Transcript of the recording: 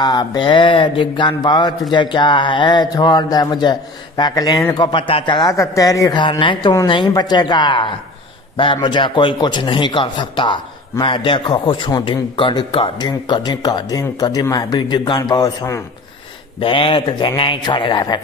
बे डिग्गन बहुत तुझे क्या है, छोड़ दे मुझे। फैकलिन को पता चला तो तेरी खैर नहीं, तू नहीं बचेगा। बे मुझे कोई कुछ नहीं कर सकता, मैं देखो खुश हूँ। डिंका डिक्का डिंका डिक्का डिंका डी, मैं भी डिग्गन बॉस हूँ। बे तुझे नहीं छोड़ेगा।